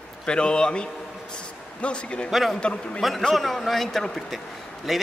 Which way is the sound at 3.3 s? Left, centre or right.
Centre.